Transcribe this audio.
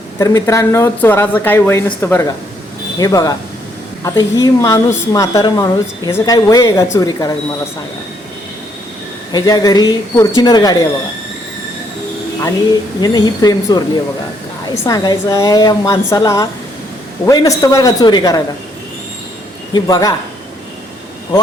तर मित्रांनो, चोराचं काही वय नसतं बरं का. हे बघा, आता ही माणूस, म्हातारा माणूस, ह्याचं काही वय आहे का चोरी करायचं, मला सांगा. ह्याच्या घरी फॉर्च्युनर गाडी आहे बघा आणि ह्यानं ही फ्रेम चोरली आहे बघा. काय सांगायचं आहे या माणसाला, वय नसतं बरं का चोरी करायला. ही बघा. हो.